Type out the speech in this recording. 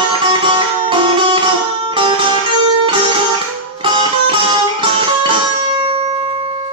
(no speech)